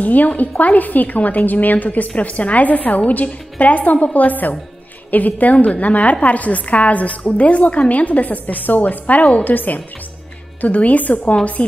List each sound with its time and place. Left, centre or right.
0.0 s a woman's voice: left